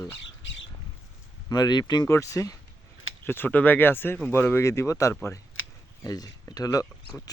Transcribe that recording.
আমরা রিপটিং করছি, ছোটো ব্যাগে আছে, বড় ব্যাগে দিব তারপরে। এই যে এটা হলো।